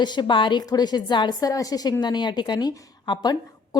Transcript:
थोडेसे बारीक, थोडेसे जाडसर असे शेंगदाणे या ठिकाणी आपण.